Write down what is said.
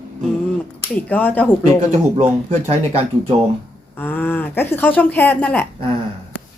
อืมปีกก็จะหุบลง ปีกก็จะหุบลงเพื่อใช้ในการจู่โจม ก็คือเข้าช่องแคบนั่นแหละ อ่า